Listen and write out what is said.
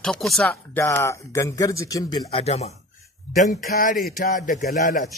Ta kusa da gangar jikin bil'adama don kare ta daga lalace.